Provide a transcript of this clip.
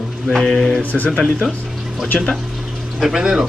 ¿De 60 litros? ¿80? Depende de lo